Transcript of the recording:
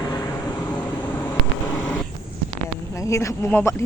Yan, nang hirap bumaba dito.